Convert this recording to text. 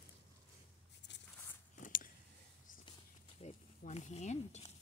With one hand.